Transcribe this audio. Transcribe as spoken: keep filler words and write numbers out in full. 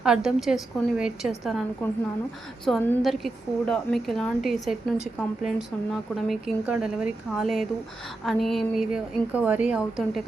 అర్థం చేసుకొని wait చేస్తారనుకుంటున్నాను. So అందరికీ కూడా మీకు ఎలాంటి సెట్ నుంచి కంప్లైంట్స్ ఉన్నా కూడా, మీకు ఇంకా డెలివరీ కాలేదు అని మీరు ఇంకా వరీ అవుతుంటే.